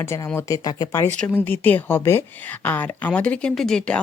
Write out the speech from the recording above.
জানা মতে তাকে পারিশ্রমিক দিতে হবে। আর আমাদের ক্যাম্পে যেটা